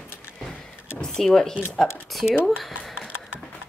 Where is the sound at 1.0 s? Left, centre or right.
Centre.